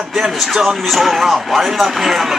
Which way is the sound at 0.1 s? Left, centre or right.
Centre.